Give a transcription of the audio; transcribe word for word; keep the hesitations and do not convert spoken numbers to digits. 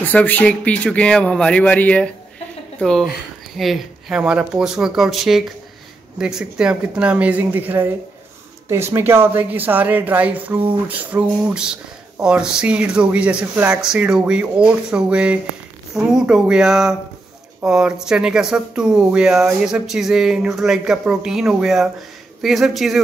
तो सब shake P चुके हैं, अब हमारी बारी है। तो ये है हमारा post workout shake, देख सकते हैं आप कितना अमेजिंग दिख रहा है। तो इसमें क्या होता है कि सारे dry fruits, fruits और सीड्स हो गई, जैसे फ्लैक्स सीड हो गई, ओट्स हो गए, फ्रूट हो गया और चने का सत्तू हो गया, ये सब चीज़ें, न्यूट्रीलाइट का प्रोटीन हो गया, तो ये सब चीज़ें।